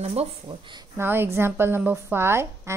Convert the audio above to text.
Number 4. Now example number 5.